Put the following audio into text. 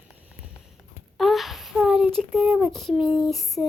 Ah, fareciklere bakayım en iyisi.